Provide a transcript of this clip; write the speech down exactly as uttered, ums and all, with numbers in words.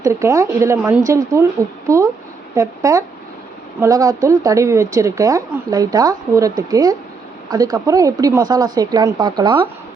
இருக்கேன். இதில் மஞ்சள் தூள், உப்பு, பெப்பர், மிளகாத்தூள் தடவி வச்சுருக்கேன் லைட்டாக ஊறத்துக்கு. அதுக்கப்புறம் எப்படி மசாலா சேர்க்கலான்னு பார்க்கலாம்.